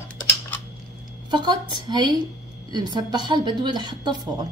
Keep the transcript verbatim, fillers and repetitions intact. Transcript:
فقط هي المسبحة البدوة لحطها فوق.